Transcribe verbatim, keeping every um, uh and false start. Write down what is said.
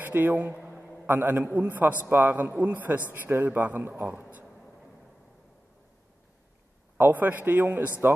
Auferstehung an einem unfassbaren, unfeststellbaren Ort. Auferstehung ist dort.